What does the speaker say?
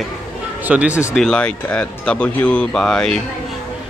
So this is Delight at Double Hill by